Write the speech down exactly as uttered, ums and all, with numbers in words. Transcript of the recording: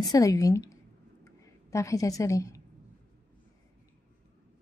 色的云搭配在这里。